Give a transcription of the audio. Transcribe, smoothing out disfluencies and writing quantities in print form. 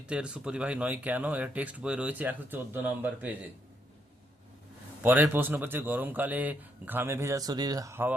সুপরিবাহী নয় কেন? এটা টেক্সট বই রয়েছে 114 নম্বর পেজে। পরের প্রশ্ন বলছে, গরমকালে ঘামে ভেজা শরীর হাওয়া।